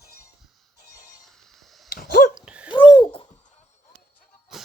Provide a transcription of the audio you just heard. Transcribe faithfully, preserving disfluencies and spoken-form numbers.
Hay, Brock.